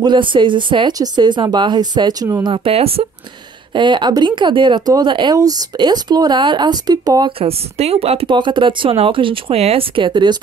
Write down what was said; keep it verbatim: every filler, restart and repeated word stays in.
Agulha seis e sete, seis na barra e sete no, na peça. É, a brincadeira toda é os, explorar as pipocas. Tem a pipoca tradicional que a gente conhece, que é três.